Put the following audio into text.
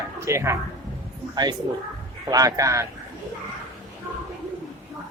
เคหะ ไปสมุทรปราการ